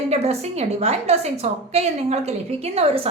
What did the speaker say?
Blessing, divine blessings ഒക്കെയും നിങ്ങൾക്ക് ലഭിക്കുന്ന ഒരു